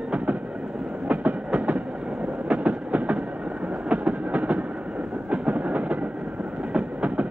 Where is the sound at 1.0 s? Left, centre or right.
Right.